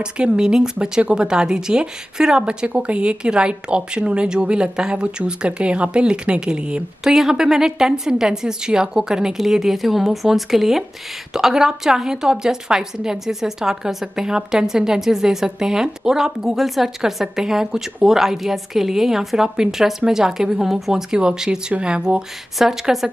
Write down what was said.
के मीनिंग्स बच्चे को बता दीजिए, फिर आप बच्चे को कहिए कि राइट ऑप्शन उन्हें जो भी लगता है वो चूज करके यहाँ पे लिखने के लिए। तो यहाँ पे मैंने 10 सेंटेंसेस चिया को करने के लिए दिए थे होमोफोन्स के लिए। तो अगर आप चाहें तो आप जस्ट 5 सेंटेंसेस से स्टार्ट कर सकते हैं, आप 10 सेंटेंसेस दे सकते हैं और आप गूगल सर्च कर सकते हैं कुछ और आइडियाज़ के लिए, या फिर आप पिंटरेस्ट में जाके भी होमोफोन्स की वर्कशीट्स जो हैं वो सर्च कर सकते।